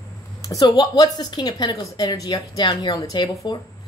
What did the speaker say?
So what's this King of Pentacles energy down here on the table for?